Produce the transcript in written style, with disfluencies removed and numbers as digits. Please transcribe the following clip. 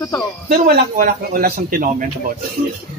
Totoo. Pero wala siyang kinoment about it.